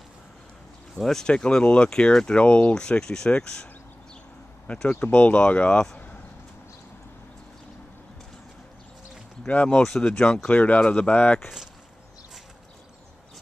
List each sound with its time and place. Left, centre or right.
0.9 s speech: centre
4.8 s speech: left
9.4 s speech: left
9.8 s speech: centre